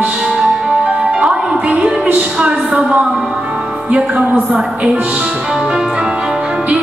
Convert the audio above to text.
Ay değilmiş her zaman yakamoza eş.